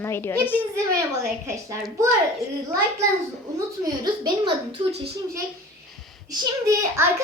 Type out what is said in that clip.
Veriyoruz. Hepinize merhabalar arkadaşlar. Bu like'larınızı unutmuyoruz. Benim adım Tuğçe Şimşek. Şimdi.